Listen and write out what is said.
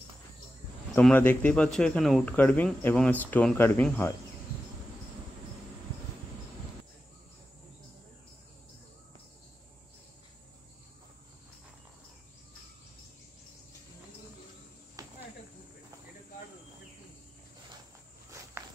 তোমরা দেখতেই পাচ্ছ এখানে উড কার্ভিং এবং স্টোন কার্ভিং হয়।